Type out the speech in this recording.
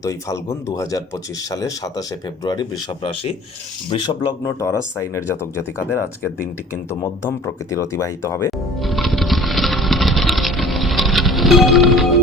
2 ফাল্গুন 2025 সালের 27শে ফেব্রুয়ারি বৃষভ রাশি, বৃষভ লগ্ন, টরাস সাইনের জাতক জাতিকাদের আজকের দিনটি কিন্তু মধ্যম প্রকৃতির অতিবাহিত হবে।